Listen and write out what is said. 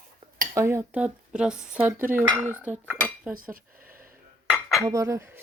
Ayağımdan biraz sandırıyor, bu yüzden arkadaşlar kamera.